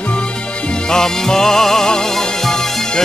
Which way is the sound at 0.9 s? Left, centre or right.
Centre.